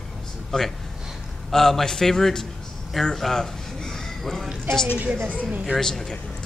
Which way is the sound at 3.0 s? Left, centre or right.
Centre.